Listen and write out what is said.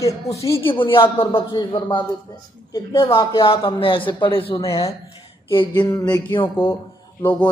कि उसी की बुनियाद पर बख्शिश फरमा देते हैं। कितने वाक़यात हमने ऐसे पढ़े सुने हैं कि जिन नेकियों को लोगों।